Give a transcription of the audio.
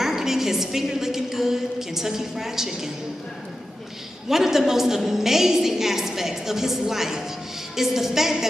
Marketing his finger-licking good Kentucky Fried Chicken. One of the most amazing aspects of his life is the fact that